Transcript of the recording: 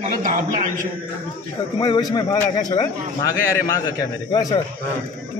मला दाबला 80. तुम्हारे भविष्य में भाग आ गया सर. मागे, अरे माग कॅमेरे. सर.